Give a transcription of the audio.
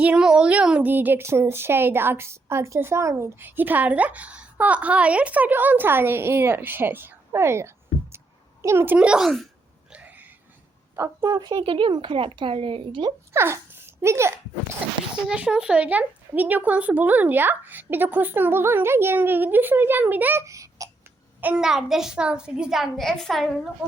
20 oluyor mu diyeceksiniz şeyde aksesuar mıydı? Hiperde. Hayır, sadece 10 tane şey. Öyle. Limitimiz 10. Aklıma bir şey geliyor mu karakterlerle ilgili? Ha, video size şunu söyleyeceğim. Video konusu bulunca, bir de kostüm bulunca yeni bir video söyleyeceğim. Bir de Ender, destansı, gizemli, efsanevi.